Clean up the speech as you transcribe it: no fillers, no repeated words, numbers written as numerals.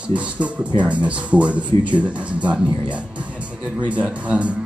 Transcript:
Is still preparing us for the future that hasn't gotten here yet. Yes, I did read that.